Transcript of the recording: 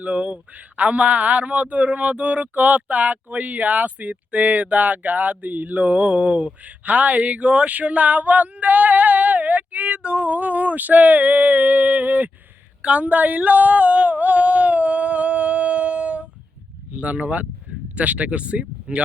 আমার মধুর মধুর কথা কইয়া চিত্তে দাগা দিল। হাই গো সোনা বন্দে কি দোষে কান্দাইল। ধন্যবাদ, চেষ্টা করছি।